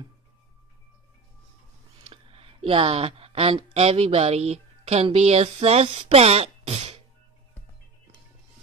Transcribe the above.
Yeah, and everybody can be a suspect.